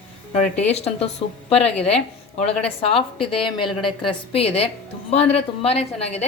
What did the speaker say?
ನೋಡಿ, ಟೇಸ್ಟ್ ಅಂತೂ ಸೂಪರಾಗಿದೆ. ಒಳಗಡೆ ಸಾಫ್ಟ್ ಇದೆ, ಮೇಲ್ಗಡೆ ಕ್ರಿಸ್ಪಿ ಇದೆ. ತುಂಬ ಅಂದರೆ ತುಂಬಾ ಚೆನ್ನಾಗಿದೆ.